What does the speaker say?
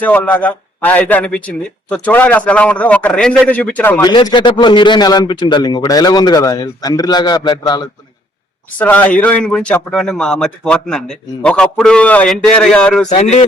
వాళ్ళలాగా అయితే అనిపించింది. సో చూడాలి అసలు ఎలా ఉంటుందో. ఒక రేంజ్ అయితే చూపించారు. విలేజ్ గెటప్ లో హీరోయిన్ ఎలా అనిపించింది డార్లింగ్? ఒక డైలాగ్ ఉంది కదా, తండ్రి లాగా బ్లడ్ రాలేదు. అసలు ఆ హీరోయిన్ గురించి చెప్పడం అంటే మా మతి పోతుందండి. ఒకప్పుడు ఎన్టీఆర్ గారు తండ్రి.